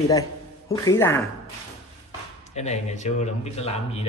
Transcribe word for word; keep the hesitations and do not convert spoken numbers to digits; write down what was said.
Gì đây? Hút khí ra hả? Cái này ngày xưa là không biết là làm gì.